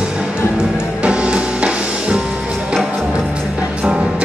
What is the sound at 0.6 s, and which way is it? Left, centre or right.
Music, right.